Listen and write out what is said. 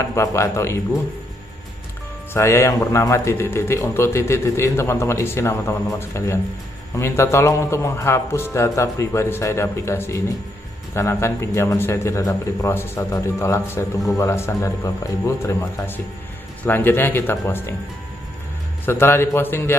Bapak atau Ibu, saya yang bernama titik-titik, untuk titik-titik ini teman-teman isi nama teman-teman sekalian. Meminta tolong untuk menghapus data pribadi saya di aplikasi ini, dikarenakan pinjaman saya tidak dapat diproses atau ditolak. Saya tunggu balasan dari Bapak Ibu. Terima kasih. Selanjutnya kita posting. Setelah diposting, dia